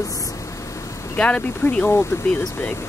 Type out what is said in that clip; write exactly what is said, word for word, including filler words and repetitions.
You gotta be pretty old to be this big.